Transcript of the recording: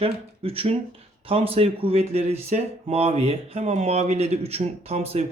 3'ün tam sayı kuvvetleri ise maviye. Hemen maviyle de 3'ün tam sayı